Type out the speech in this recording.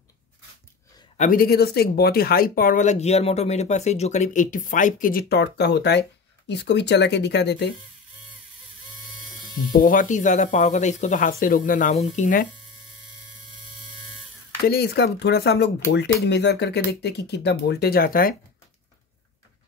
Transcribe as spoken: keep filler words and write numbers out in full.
अभी देखिए दोस्तों एक बहुत ही हाई पावर वाला गियर मोटर मेरे पास है जो करीब पचासी के जी टॉर्क का होता है। इसको भी चला के दिखा देते, बहुत ही ज़्यादा पावर का था, इसको तो हाथ से रोकना नामुमकिन है। चलिए इसका थोड़ा सा हम लोग वोल्टेज मेजर करके देखते हैं कि कितना वोल्टेज आता है।